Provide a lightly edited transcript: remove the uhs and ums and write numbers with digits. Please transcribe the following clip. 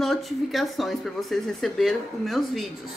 Notificações para vocês receberem os meus vídeos.